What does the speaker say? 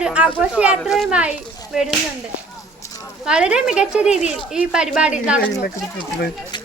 ആഘോഷയാത്രയുമായി വരുന്നുണ്ട്. വളരെ മികച്ച രീതിയിൽ ഈ പരിപാടി നടന്നു.